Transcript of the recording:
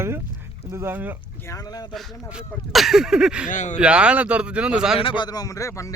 இந்த சாமியும் யானை துரத்துச்சுன்னா இந்த சாமி. என்ன பாத்துருமா?